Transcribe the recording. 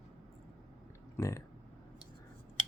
เนี่ย